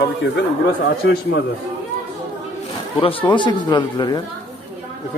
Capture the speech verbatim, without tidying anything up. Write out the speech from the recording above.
Tabii ki efendim, burası açılış mağazası. Burası da on sekiz lira dediler ya.